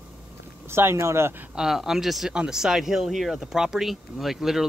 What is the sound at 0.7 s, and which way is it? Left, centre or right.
Speech, right.